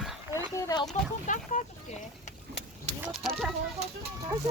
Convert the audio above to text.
그래, 엄마 손 닦아줄게. 이거 다 서준이가.